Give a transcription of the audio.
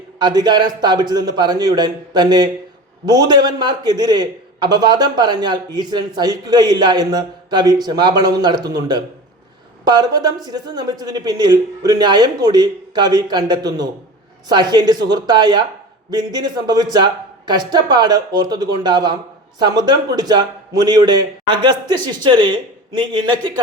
അധികാരം സ്ഥാപിച്ചതെന്ന് പറഞ്ഞയുടൻ തന്നെ ഭൂദേവന്മാർക്കെതിരെ അപവാദം പറഞ്ഞാൽ ഈശ്വരൻ സഹിക്കുകയില്ല എന്ന് കവി ക്ഷമാപണവും നടത്തുന്നുണ്ട്. പർവ്വതം ശിരസ് നമിച്ചതിന് പിന്നിൽ ഒരു ന്യായം കൂടി കവി കണ്ടെത്തുന്നു. സഹ്യന്റെ സുഹൃത്തായ വിന്ധ്യന് സംഭവിച്ച കഷ്ടപ്പാട് ഓർത്തതുകൊണ്ടാവാം സമുദ്രം കുടിച്ച മുനിയുടെ അഗസ്ത്യ ശിഷ്യരെ നീ ഇണക്കി.